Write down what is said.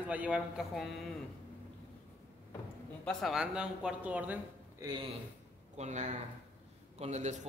Va a llevar un cajón, un pasabanda, un cuarto orden, con el desfogue.